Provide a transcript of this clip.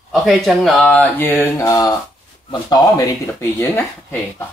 OK អញ្ចឹងយើងបន្តមេរៀនទី12យើងណា។ OK តោះ។